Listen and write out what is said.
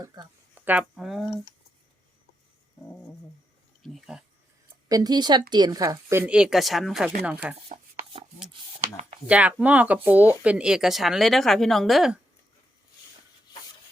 กลับอ๋อ โอ้ นี่ค่ะ เป็นที่ชัดเจนค่ะ เป็นเอกฉันท์ค่ะพี่น้องค่ะ จากหม้อกระโปะเป็นเอกฉันท์เลยเด้อค่ะ พี่น้องเด้อ